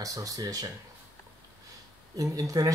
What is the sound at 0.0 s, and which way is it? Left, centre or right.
Speech, right.